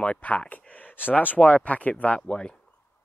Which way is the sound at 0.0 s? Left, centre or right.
Left.